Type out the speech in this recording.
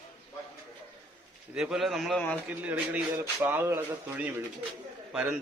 ഇതേപോലെ നമ്മളെ മാർക്കറ്റിൽ ഇടയ്ക്കിടയ്ക്ക് ഇതേപോലെ പ്രാവുകളൊക്കെ തൊഴിഞ്ഞു വീഴും. പരന്ത്.